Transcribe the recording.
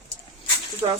Sasa.